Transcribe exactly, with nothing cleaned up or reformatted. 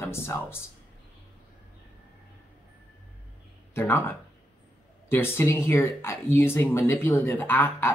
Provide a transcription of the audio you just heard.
themselves. They're not. They're sitting here using manipulative